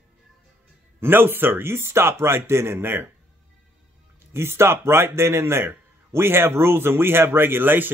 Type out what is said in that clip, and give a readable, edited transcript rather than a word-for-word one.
No, sir. You stop right then and there. You stop right then and there. We have rules and we have regulations.